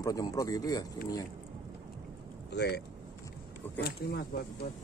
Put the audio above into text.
Nyemprot-nyemprot gitu ya ininya. Oke. Oke. Mas, ini Mas buat.